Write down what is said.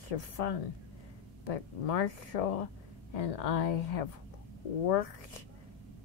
Of fun. But Marshall and I have worked.